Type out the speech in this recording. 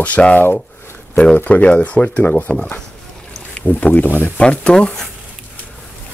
Osao, pero después queda de fuerte una cosa mala. Un poquito más de esparto.